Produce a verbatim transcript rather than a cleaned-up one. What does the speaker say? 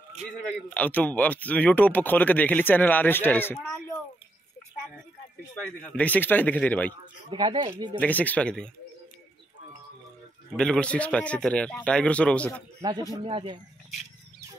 अब तो अब यूट्यूब पर खोल के देख ली channel are S terrace. देख सिक्स पैक दिखे तेरे भाई, दिखा दे, देख सिक्स पैक दिखा, बिल्कुल सिक्स पैक से तेरे यार, टाइगर श्रॉफ से।